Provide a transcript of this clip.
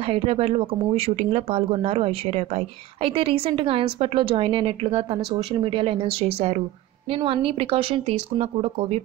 హైదరాబాద్లో ఒక మూవీ షూటింగ్లో పాల్గొన్నారు ఐశ్వర్యరాయ్. అయితే రీసెంట్గా హాస్పిటల్లో జాయిన్ అయినట్లుగా తన సోషల్ మీడియాలో అనౌన్స్ చేశారు. నేను అన్ని ప్రికాషన్స్ తీసుకున్నా కూడా కోవిడ్.